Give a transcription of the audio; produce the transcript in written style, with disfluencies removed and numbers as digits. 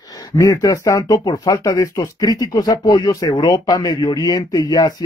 Mientras tanto, por falta de estos críticos apoyos, Europa, Medio Oriente y Asia